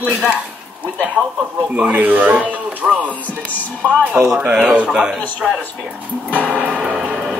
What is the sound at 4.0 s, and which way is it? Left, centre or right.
Speech, right.